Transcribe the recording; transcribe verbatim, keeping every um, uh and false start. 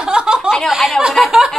I know, I know. When I,